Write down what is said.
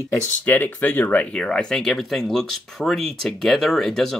aesthetic figure right here. I think everything looks pretty together. It doesn't